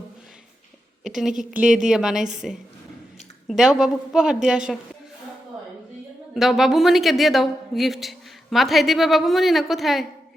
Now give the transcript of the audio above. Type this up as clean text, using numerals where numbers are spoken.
এটা নাকি ক্লে দিয়ে বানাইছে। দাও বাবুকে উপহার দিয়ে আসো। দাও বাবুমণিকে দিয়ে দাও গিফট। মাথায় দিবে বাবুমণি না কোথায়?